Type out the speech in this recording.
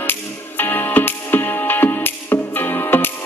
(no speech)